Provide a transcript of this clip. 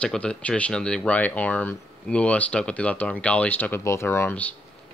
Stick with the tradition of the right arm. Lua stuck with the left arm. Golly stuck with both her arms.